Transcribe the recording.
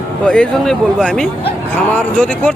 তো এই জন্যই বলবো আমি, খামার যদি করতে